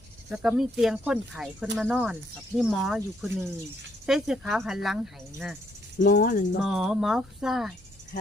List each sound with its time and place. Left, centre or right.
0.3 s speech: centre
6.0 s speech: left
6.6 s speech: centre